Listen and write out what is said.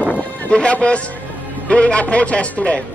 To help us during our protest today.